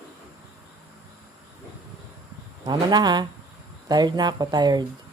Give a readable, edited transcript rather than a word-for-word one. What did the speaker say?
Tama na ha. Tired na ako, tired.